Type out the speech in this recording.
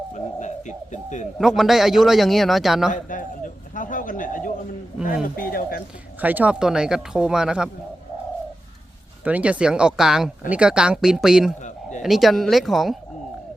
มันน่ะติดตื่น นกมันได้อายุแล้วอย่างนี้เนาะอาจารย์เนาะ ได้อายุเท่ากันเนี่ยอายุมันได้มาปีเดียวกัน ใครชอบตัวไหนก็โทรมานะครับ ตัวนี้จะเสียงออกกลาง อันนี้ก็กลางปีนปีน ครับ อันนี้จะเล็กของ อืม